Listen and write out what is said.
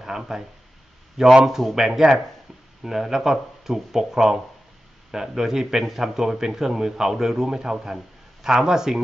ถามไป ยอมถูกแบ่งแยกนะแล้วก็ถูกปกครอง นะโดยที่เป็นทำตัวไปเป็นเครื่องมือเขาโดยรู้ไม่เท่าทัน ถามว่าสิ่ง